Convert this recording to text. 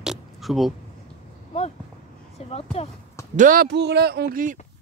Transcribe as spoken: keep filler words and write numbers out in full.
Je sais pas. Moi, c'est vingt heures. deux un pour la Hongrie.